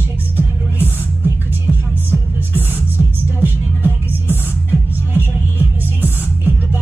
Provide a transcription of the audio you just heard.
Shakes a tambourine, nicotine from silver screen, speed seduction in a magazine, endless pleasure in limousine, in the